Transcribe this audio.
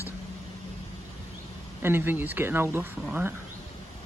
Anything is getting old off, right?